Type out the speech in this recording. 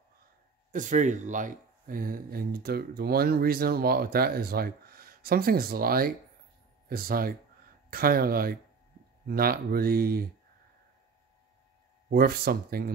It's very light, and the one reason why that is like something is light, it's like kind of like not really worth something.